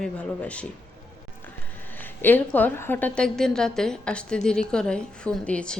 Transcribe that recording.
ভালোবাসি। এরপর হঠাৎ একদিন রাতে আসতে দেরি করায় ফোন দিয়েছিল।